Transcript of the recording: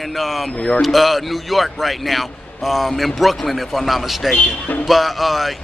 In New York. New York right now, in Brooklyn, if I'm not mistaken. But